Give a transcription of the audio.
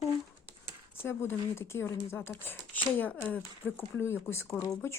Це буде мені такий організатор. Ще я прикуплю якусь коробочку.